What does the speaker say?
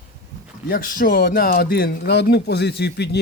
Якщо на одну позицію піднімемо,